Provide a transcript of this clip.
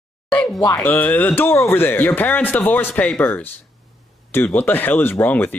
White. The door over there. Your parents' divorce papers. Dude, what the hell is wrong with you?